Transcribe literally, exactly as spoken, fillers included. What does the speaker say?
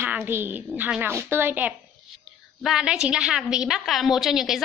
Hàng thì hàng nào cũng tươi đẹp. Và đây chính là hạc vĩ Bắc, là một trong những cái.